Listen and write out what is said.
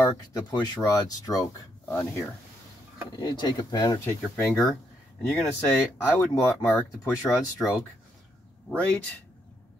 Mark the push rod stroke on here. You take a pen or take your finger, and you're going to say, I would mark the push rod stroke right